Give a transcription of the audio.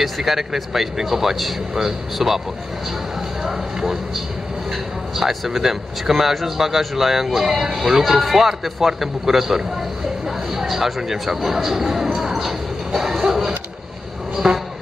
Chestii care cresc pe aici, prin copaci, pe sub apă. Bun. Hai să vedem. Și că mi-a ajuns bagajul la Yangon. Un lucru foarte, foarte îmbucurător. Ajungem și acolo.